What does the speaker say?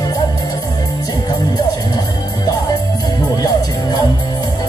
健康有钱买不到，你若要健康。